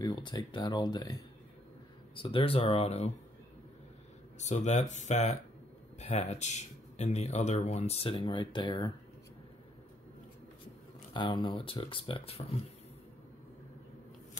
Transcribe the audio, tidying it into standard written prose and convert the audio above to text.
We will take that all day. So there's our auto. So that fat patch in the other one sitting right there, I don't know what to expect from.